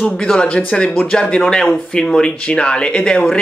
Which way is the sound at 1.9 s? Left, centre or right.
Centre.